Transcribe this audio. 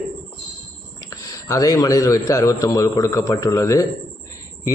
அதை மனதில் வைத்து 69 கொடுக்கப்பட்டுள்ளது.